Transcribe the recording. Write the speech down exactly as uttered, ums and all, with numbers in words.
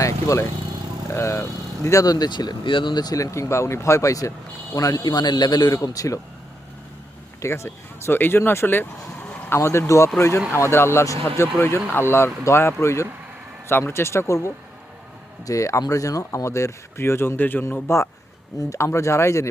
কি বলে, দ্বিধাদ্বন্দ্বে ছিলেন দ্বিধাদ্বন্দ্বে ছিলেন কিংবা উনি ভয় পাইছেন, ওনার ইমানের লেভেল ওইরকম ছিল, ঠিক আছে। সো এই জন্য আসলে আমাদের দোয়া প্রয়োজন, আমাদের আল্লাহর সাহায্য প্রয়োজন, আল্লাহর দয়া প্রয়োজন। সো আমরা চেষ্টা করব যে আমরা যেন আমাদের প্রিয়জনদের জন্য বা আমরা যারাই জানি।